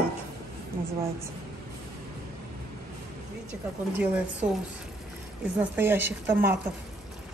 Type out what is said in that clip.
Называется. Видите, как он делает соус из настоящих томатов.